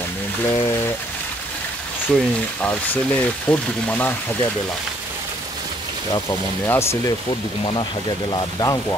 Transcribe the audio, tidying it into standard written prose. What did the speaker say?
Nin filɛ so in a selen fo dugumana hakɛ de la, i y'a faamu? Nin y'a selen fo dugumana hakɛ de la, a dan quoi.